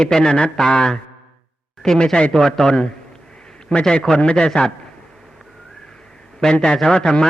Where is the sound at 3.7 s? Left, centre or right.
Left.